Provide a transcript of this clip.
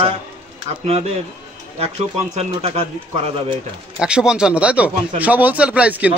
আপনাদের 155 টাকা করা যাবে এটা। 155, তাই তো? সব হোলসেল প্রাইস কিন্তু।